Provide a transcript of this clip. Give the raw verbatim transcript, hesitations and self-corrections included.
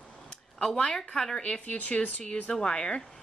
A wire cutter if you choose to use the wire.